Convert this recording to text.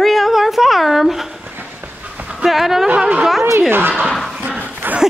Area of our farm that I don't know how he got to.